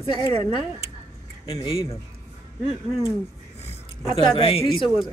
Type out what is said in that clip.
Is it 8 at night? In the evening. Mm-mm. I thought that pizza was